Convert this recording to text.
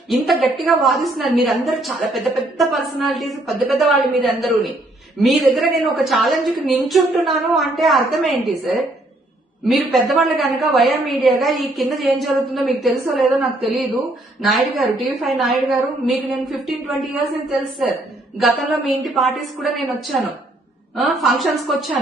ఇంత గట్టిగా వాదిస్తున్నారు. మీరందరూ చాలా పెద్ద పెద్ద పర్సనాలిటీస్, పెద్ద పెద్ద వాళ్ళు మీరందరూని. మీ దగ్గర నేను ఒక ఛాలెంజ్ కి నించుంటున్నాను అంటే అర్థం ఏంటి సార్? మీరు పెద్దవాళ్ళు కనుక వయా మీడియాగా ఈ కింద ఏం జరుగుతుందో మీకు తెలుసో లేదో నాకు తెలియదు. నాయుడు గారు, TV5 Naidu గారు, మీకు నేను 15-20 ఇయర్స్ నేను తెలుసు సార్. గతంలో మీ ఇంటి పార్టీస్ కూడా నేను వచ్చాను, ఫంక్షన్స్ కి వచ్చాను.